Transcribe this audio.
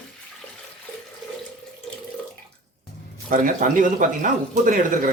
பாருங்க, தண்ணி வந்து பார்த்தீங்கன்னா உப்பு தண்ணி எடுத்துருக்கிறேன்.